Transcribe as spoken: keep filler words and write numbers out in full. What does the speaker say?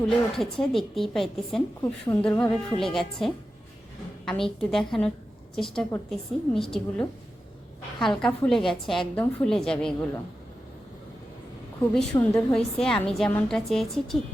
ফুলে উঠেছে, দেখতেই পাইতেছেন খুব সুন্দরভাবে ফুলে গেছে। আমি একটু দেখানোর চেষ্টা করতেছি, মিষ্টিগুলো হালকা ফুলে গেছে, একদম ফুলে যাবে এগুলো। খুবই সুন্দর হয়েছে, আমি যেমনটা চেয়েছি ঠিক।